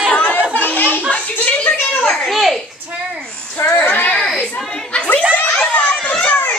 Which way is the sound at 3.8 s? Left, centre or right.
Left.